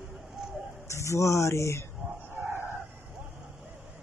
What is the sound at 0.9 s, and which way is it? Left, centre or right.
Speech, left.